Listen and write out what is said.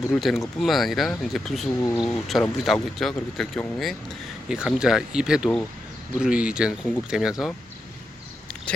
물을 대는 것뿐만 아니라 이제 분수처럼 물이 나오겠죠. 그렇게 될 경우에 이 감자 잎에도 물이 이제 공급되면서.